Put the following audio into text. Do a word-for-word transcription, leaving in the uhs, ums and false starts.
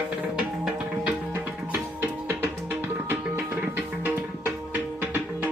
(no speech)